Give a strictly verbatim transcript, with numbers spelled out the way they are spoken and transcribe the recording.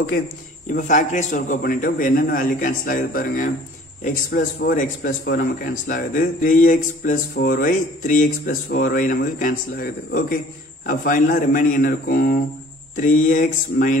Okay இப்போ factorise work out பண்ணிட்டோம். இப்போ என்னென்ன வேல்யூ கேன்சல் ஆகுது பாருங்க. X plus four x plus four நமக்கு கேன்சல் ஆகுது. Three x plus four y three x plus four y நமக்கு கேன்சல் ஆகுது. ஓகே, அப்போ ஃபைனலாக ரிமைனிங் என்ன இருக்கும்? Three x minus.